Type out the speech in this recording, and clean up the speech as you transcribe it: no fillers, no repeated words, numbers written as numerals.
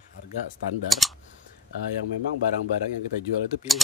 Harga standar. Yang memang barang-barang yang kita jual itu pilihan.